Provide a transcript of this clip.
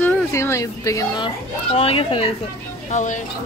Doesn't seem like it's big enough. Well, I guess it is a large.